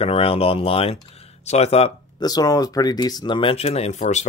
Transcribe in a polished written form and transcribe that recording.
Around online. So I thought this one was pretty decent to mention, and for a